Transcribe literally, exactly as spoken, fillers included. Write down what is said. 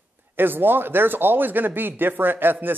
As long, there's always gonna be different ethnicities.